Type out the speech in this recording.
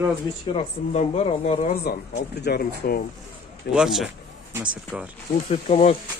Аз ничкерээк сымдан бар, алар арзан, 6,5 сом. Буларчы, мына сеткалар? Бул сетка.